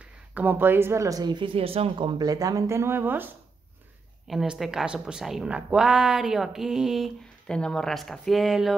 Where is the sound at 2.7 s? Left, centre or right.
Right.